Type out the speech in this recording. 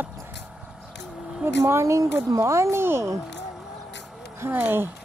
Good morning, good morning. Hi.